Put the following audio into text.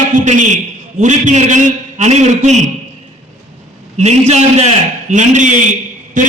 கூட்டணி உறுப்பினர்கள் அனைவருக்கும் நெஞ்சார்ந்த நன்றியை.